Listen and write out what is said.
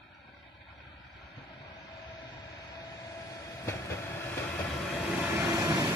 (no speech)